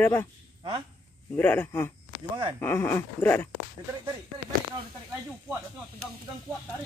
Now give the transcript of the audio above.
Apa? Ha? Gerak dah. Ha. Dia makan? Ha, gerak dah. Dia tarik, tarik, tarik balik kalau dia tarik laju kuat, tengok tegang-tegang kuat tarik.